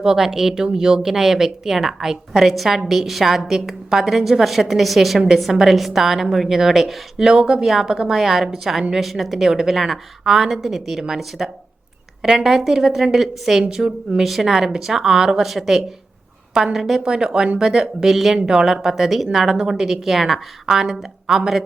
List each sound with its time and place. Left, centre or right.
0.0 s a woman's voice: centre
17.1 s speech: right
17.6 s speech: centre
18.4 s speech: centre